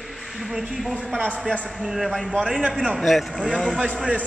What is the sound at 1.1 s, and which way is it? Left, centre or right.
Speech, right.